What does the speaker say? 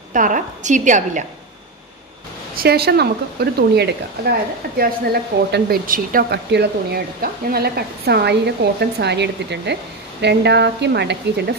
തറ ചീത്തയാവില്ല. ശേഷം നമുക്ക് ഒരു തുണി എടുക്കാം. അതായത് അത്യാവശ്യം നല്ല കോട്ടൺ ബെഡ്ഷീറ്റോ കട്ടിയുള്ള തുണിയോ എടുക്കാം. ഞാൻ നല്ല സാരിയുടെ കോട്ടൺ സാരി എടുത്തിട്ടുണ്ട്. രണ്ടാക്കി മടക്കിയിട്ടുണ്ട്.